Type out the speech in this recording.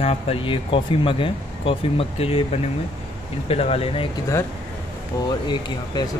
यहाँ पर ये कॉफ़ी मग है, कॉफ़ी मग के जो ये बने हुए हैं इन पे लगा लेना, एक इधर और एक यहाँ पे ऐसे।